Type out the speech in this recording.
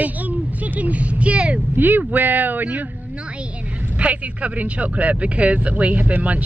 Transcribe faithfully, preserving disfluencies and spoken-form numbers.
Eating chicken stew. You will, and you. No, I'm not eating it. Paisley's covered in chocolate because we have been munching.